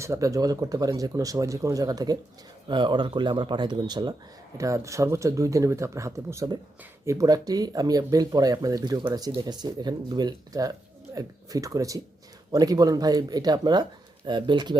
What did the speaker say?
আপনারা যোগাযোগ করতে পারেন যে কোনো সময় যে কোনো জায়গা থেকে অর্ডার করলে আমরা পাঠিয়ে দেবো ইনশাল্লাহ। এটা সর্বোচ্চ 2 দিনের ভিতরে আপনার হাতে পৌঁছাবে। এই প্রোডাক্টটি আমি বেল পরাই আপনাদের ভিডিও করেছি, দেখাচ্ছি। দেখেন বেলটা ফিট করেছি। অনেকেই বলেন ভাই এটা আপনারা বেল কীভাবে